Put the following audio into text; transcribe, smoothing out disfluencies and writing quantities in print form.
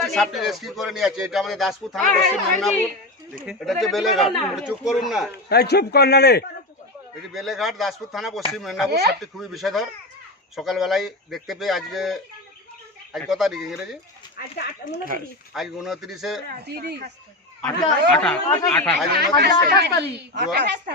সাপটি রেস্কিউ করে নিয়ে যাচ্ছে। এটা আমাদের দাসপুর থানা, পশ্চিম মেদিনীপুর। এটা হচ্ছে বেলেঘাট। এটা চুপ করুন না। এই চুপ কর না রে। এটি বেলেঘাট, দাসপুর থানা, পশ্চিম মেদিনীপুর। সাপটি খুবই বিষধর। সকালবেলায় দেখতে পেয়ে আজকে, আজ কত তারিখ ইংরেজি? আজ 29শে, আজ 29 তারিখ।